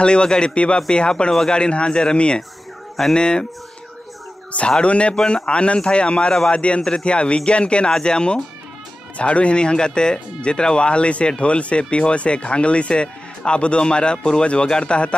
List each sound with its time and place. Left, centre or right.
0.0 s speech: left
4.8 s speech: left
9.1 s speech: left
14.4 s speech: left